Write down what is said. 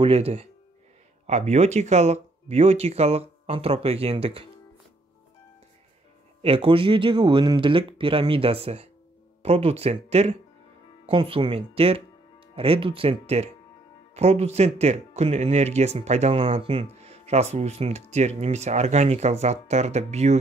Бөледі: абиотикалық, биотикалық, антропогендік. Экожүйедегі өнімділік пирамидасы: продуценттер, консументтер, редуценттер. Продуценттер күн энергиясын пайдаланатын жасыл өсімдіктер немесе органикалық заттарды.